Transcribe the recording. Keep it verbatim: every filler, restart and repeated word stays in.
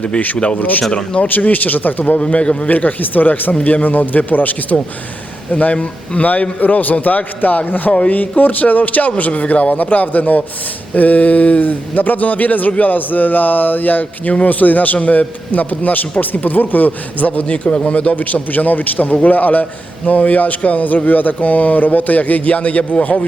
Gdyby jej się udało wrócić na tron. No, No oczywiście, że tak, to byłaby mega wielka historia, jak sami wiemy, no dwie porażki z tą naj, naj Rosą, tak? Tak, no i kurczę, no chciałbym, żeby wygrała, naprawdę, no yy, naprawdę ona wiele zrobiła dla, dla, jak nie mówiąc tutaj naszym, na pod- naszym polskim podwórku zawodnikom, jak Mamedowicz, tam Pudzianowicz, czy tam w ogóle, ale no Jaśka no, zrobiła taką robotę, jak Janek Jabłachowicz.